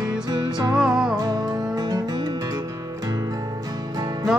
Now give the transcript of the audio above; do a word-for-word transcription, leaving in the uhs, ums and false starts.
Jesus' arm.